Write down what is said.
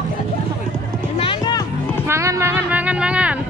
Mangan, mangan, mangan, mangan.